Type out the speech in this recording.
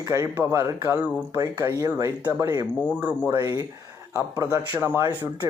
கழிப்பவர் கல் உப்பை கையில் வைத்தபடி 3 முறை அப்பிரதட்சணமாய் சுற்றி.